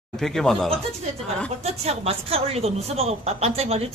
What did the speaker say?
100개 만나라. 볼터치도 했잖아. 볼터치하고 마스카라 올리고 눈썹하고 반짝이 막.